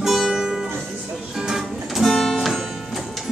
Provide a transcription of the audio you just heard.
(no speech)